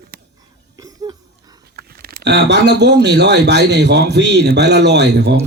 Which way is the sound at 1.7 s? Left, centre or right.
Right.